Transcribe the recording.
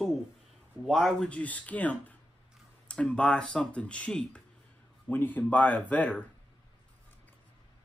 Tool. Why would you skimp and buy something cheap when you can buy a Vetter?